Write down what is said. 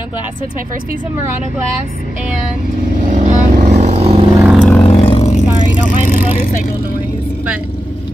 Glass. So it's my first piece of Murano glass, and sorry, don't mind the motorcycle noise, but